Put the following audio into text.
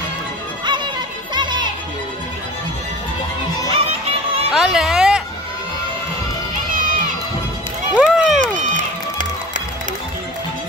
Allez, Mathis, allez! Allez! Wouh!